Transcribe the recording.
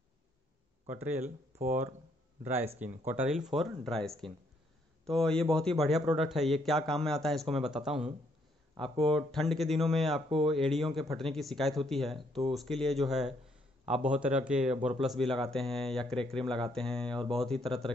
Cottrell for dry skin, Cotaryl for dry skin. तो ये बहुत ही बढ़िया प्रोडक्ट है। ये क्या काम में आता है इसको मैं बताता हूँ आपको। ठंड के दिनों में आपको एड़ियों के फटने की शिकायत होती है, तो उसके लिए जो है आप बहुत तरह के बोरोप्लस भी लगाते हैं या क्रैक क्रीम लगाते हैं और बहुत ही तरह तरह।